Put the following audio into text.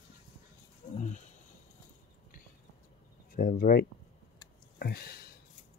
Favorite.